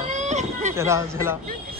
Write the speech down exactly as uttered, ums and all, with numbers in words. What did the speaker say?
चलाओ चलाओ।